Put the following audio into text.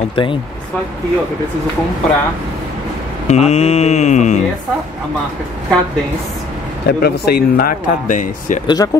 Não tem? Isso aqui, ó, que eu preciso comprar. Só que essa, a marca Cadence. É pra você ir na Cadência. Eu já